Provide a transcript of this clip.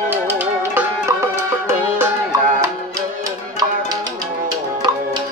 Ơn Đảng, ơn Bác Hồ.